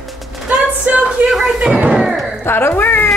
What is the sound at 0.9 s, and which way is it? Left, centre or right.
Chuckle, right.